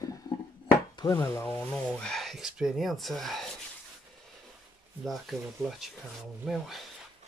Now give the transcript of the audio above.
Până la o nouă experiență, dacă vă place canalul meu.